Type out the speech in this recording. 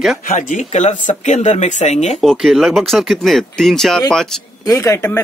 क्या? हाँ जी, कलर सबके अंदर मिक्स आएंगे। ओके, लगभग सर कितने? 3 4 5 एक आइटम में।